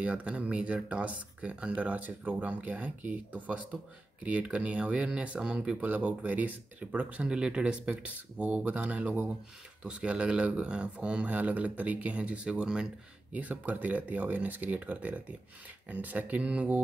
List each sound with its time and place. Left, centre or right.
0.0 s speech: right
5.8 s speech: right; by 12.8 s centre
13.3 s speech: right